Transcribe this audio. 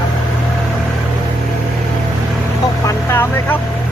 ต้องปั่นตามเลยครับ